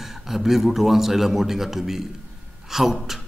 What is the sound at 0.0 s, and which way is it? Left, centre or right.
A man's voice, centre.